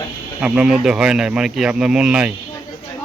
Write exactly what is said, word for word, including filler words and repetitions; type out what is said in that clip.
আপনার মধ্যে হয় নাই, মানে কি আপনার মন নাই?